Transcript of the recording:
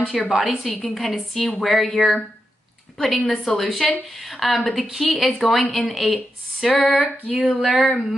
Onto your body so you can kind of see where you're putting the solution. But the key is going in a circular